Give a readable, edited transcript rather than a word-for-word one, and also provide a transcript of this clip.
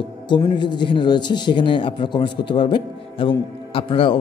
কমিউনিটিতে যেখানে রয়েছে সেখানে আপনারা কমেন্টস করতে পারবেন এবং আপনারা।